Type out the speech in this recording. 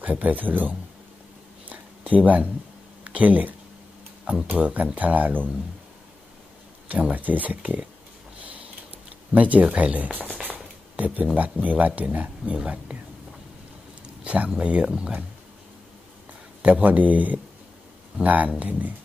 เคยไปธุดงค์ ที่บ้าน ขี้เหล็ก อำเภอกันทรารม จังหวัดศรีสะเกษ ไม่เจอใครเลย แต่เป็นวัดมีวัดอยู่นะมีวัด สร้างไว้เยอะเหมือนกัน แต่พอดี งานที่นี่